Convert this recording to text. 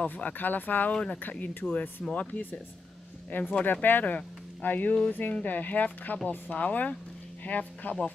Of cauliflower and cut into small pieces. And for the batter, I'm using the half cup of flour, half cup of